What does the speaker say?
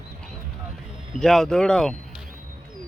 যাও দৌড়াও।